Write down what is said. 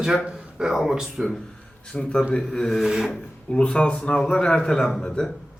Almak istiyorum. Şimdi tabii ulusal sınavlar ertelenmedi.